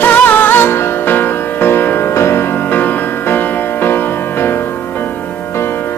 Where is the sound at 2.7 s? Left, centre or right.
Left.